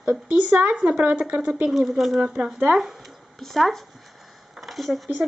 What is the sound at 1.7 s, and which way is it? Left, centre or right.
Speech, centre.